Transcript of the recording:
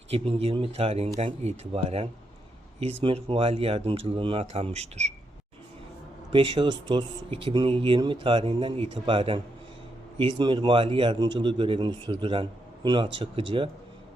2020 tarihinden itibaren İzmir Vali Yardımcılığına atanmıştır. 5 Ağustos 2020 tarihinden itibaren İzmir Vali Yardımcılığı görevini sürdüren Ünal Çakıcı,